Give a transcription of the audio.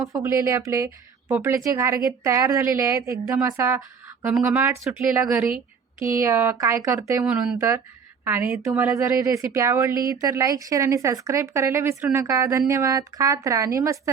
फुगलेले आपले भोपळ्याचे घारगे तयार झालेले आहेत. एकदम असा घमघमाट सुटलेला घरी की काय करते म्हणून तर. आणि तुम्हाला जर ही रेसिपी आवडली तर लाईक, शेअर आणि सबस्क्राईब करायला विसरू नका. धन्यवाद. खात राहा आणि मस्त.